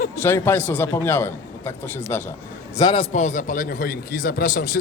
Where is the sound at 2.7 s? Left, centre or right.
Centre.